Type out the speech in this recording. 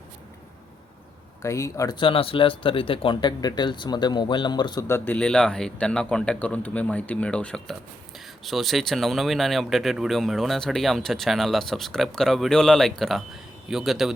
काही अडचण असल्यास तर इथे कॉन्टॅक्ट डिटेल्समध्ये मोबाईल नंबरसुद्धा दिलेला आहे, त्यांना कॉन्टॅक्ट करून तुम्ही माहिती मिळवू शकता. सो असेच नवनवीन आणि अपडेटेड व्हिडिओ मिळवण्यासाठी आमच्या चॅनलला सबस्क्राईब करा, व्हिडिओला लाईक करा. योग्य त्या.